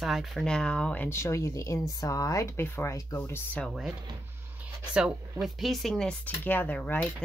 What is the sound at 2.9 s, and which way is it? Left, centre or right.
Speech, left.